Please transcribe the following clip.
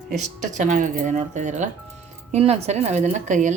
ಎಷ್ಟು ಚೆನ್ನಾಗಾಗಿದೆ ನೋಡ್ತಾ ಇದ್ದೀರಲ್ಲ. ಇನ್ನೊಂದು ಸರಿ ನಾವು ಇದನ್ನು ಕೈಯಲ್ಲಿ.